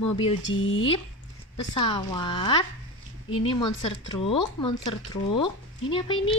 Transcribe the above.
Mobil jeep, pesawat, ini monster truck, monster truck. Ini apa ini?